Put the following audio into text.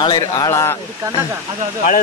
ಆಳ.